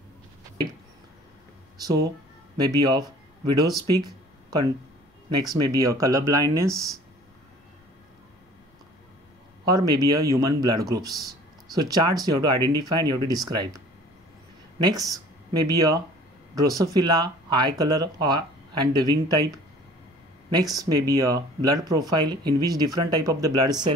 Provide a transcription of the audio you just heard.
So maybe of widow's peak, next may be a color blindness, or maybe a human blood groups. So charts you have to identify and you have to describe. Next may be a Drosophila eye color and the wing type. Next may be a blood profile in which different type of the blood cell.